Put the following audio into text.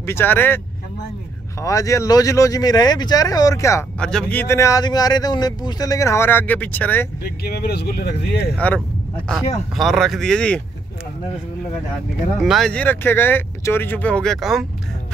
बेचारे। हाँ जी, लोजी लोजी में रहे बेचारे, और क्या। और जबकि इतने आदमी आ रहे थे उन्हें पूछते, लेकिन हमारे आगे पीछे रहे। डिग्गी में भी रसगुल्ले रख दिए। और अच्छा। हाँ रख दिए जी। हमने रसगुल्ले का ध्यान नहीं करा। ना जी, रखे गए, चोरी छुपे हो गया काम।